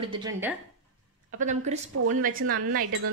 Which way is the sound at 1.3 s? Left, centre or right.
Right.